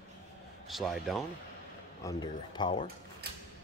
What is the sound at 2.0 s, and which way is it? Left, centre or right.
Speech, centre.